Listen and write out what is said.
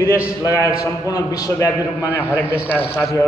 विदेश लगायत सम्पूर्ण विश्वव्यापी रूपमा नै हरेक देशका साथीहरू।